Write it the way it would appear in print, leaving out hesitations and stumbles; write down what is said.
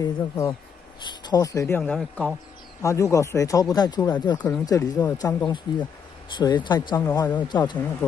这个抽水量才会高啊。如果水抽不太出来，就可能这里就有脏东西了。水太脏的话，就会造成那个。